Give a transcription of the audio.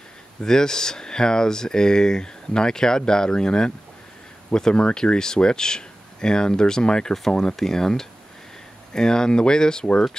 This has a NiCad battery in it with a mercury switch, and there's a microphone at the end. And the way this works